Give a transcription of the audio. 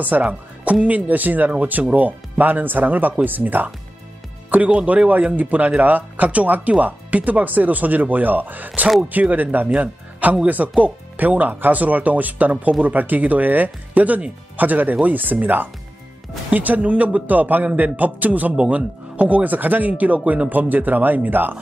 첫사랑, 국민 여신이라는 호칭으로 많은 사랑을 받고 있습니다. 그리고 노래와 연기뿐 아니라 각종 악기와 비트박스에도 소질을 보여 차후 기회가 된다면 한국에서 꼭 배우나 가수로 활동하고 싶다는 포부를 밝히기도 해 여전히 화제가 되고 있습니다. 2006년부터 방영된 법증선봉은 홍콩에서 가장 인기를 얻고 있는 범죄 드라마입니다.